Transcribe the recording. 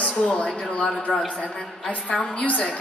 School, I did a lot of drugs, and then I found music.